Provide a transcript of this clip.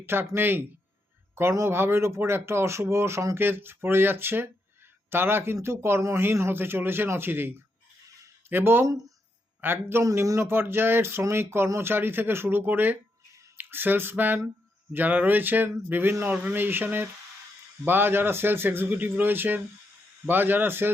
ঠিকঠাক নেই, কর্মভাবের ওপর একটা অশুভ সংকেত পড়ে যাচ্ছে, তারা কিন্তু কর্মহীন হতে চলেছেন অচিরেই। এবং একদম নিম্ন পর্যায়ের শ্রমিক কর্মচারী থেকে শুরু করে সেলসম্যান যারা রয়েছেন বিভিন্ন অর্গানাইজেশনের, বা যারা সেলস এক্সিকিউটিভ রয়েছেন, বা যারা সেলস